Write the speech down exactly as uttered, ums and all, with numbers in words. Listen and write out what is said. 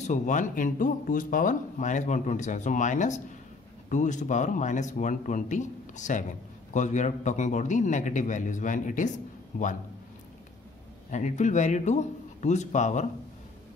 So one into two is power minus one twenty-seven. So minus two is to power minus one twenty-seven, because we are talking about the negative values when it is one, and it will vary to two's power.